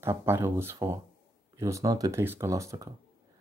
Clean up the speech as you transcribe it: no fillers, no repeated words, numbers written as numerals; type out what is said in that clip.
That battle was for. It was not to take Scholastica.